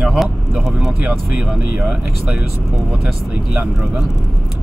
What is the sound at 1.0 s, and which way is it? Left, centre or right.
Speech, right.